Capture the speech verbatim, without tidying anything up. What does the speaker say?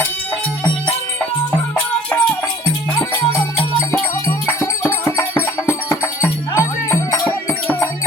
அறியாமல் முழங்காவும், அறியாமல் முழங்காவும்.